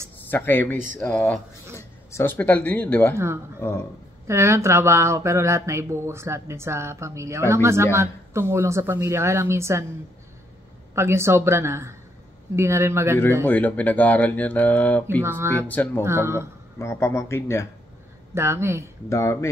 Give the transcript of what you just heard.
Sa chemist, sa hospital din yun, di ba? Oo. Oo. Talagang trabaho, pero lahat na ibuhos lahat din sa pamilya. Walang Pamilya. masama tumulong sa pamilya. Kaya lang minsan, pag yung sobra na, hindi na rin maganda. Biruin mo, ilang pinag-aral niya na pinsan mo, mga pamangkin niya. Dami. Ang dami.